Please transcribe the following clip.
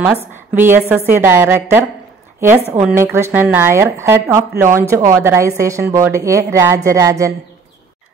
Thomas, VSSC director S Unnikrishnan Nair, head of launch authorisation board A Rajarajan.